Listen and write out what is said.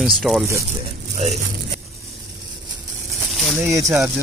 Install करते हैं। पहले ये चार्जर।